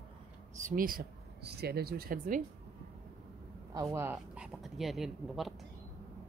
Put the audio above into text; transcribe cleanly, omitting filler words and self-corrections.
شميشه، شتي على جوج شحال زوين. هو الحبق ديالي الورد.